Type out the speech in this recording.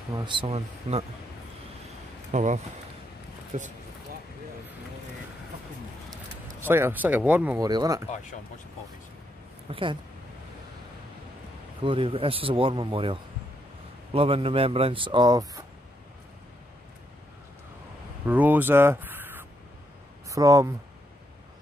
Oh, someone, no. Oh well. Just. It's like a war memorial, isn't it? Oh, Sean, watch the poppies. I can. Glory, this is a war memorial. Love and remembrance of Rosa from.